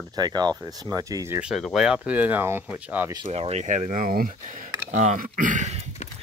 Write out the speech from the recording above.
To take off, it's much easier. So the way I put it on, which obviously I already have it on,